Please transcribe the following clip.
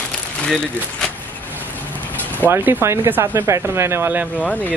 ये लीजिए, quality fine के साथ में पैटर्न रहने वाले हैं एवरीवन। ये।